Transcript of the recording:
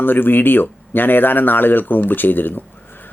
എന്നൊരു വീഡിയോ ഞാൻ ഏതാനും നാളുകൾക്ക് മുമ്പ് ചെയ്തിരുന്നു.